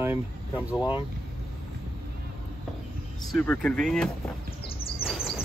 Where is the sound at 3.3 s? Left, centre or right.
Centre.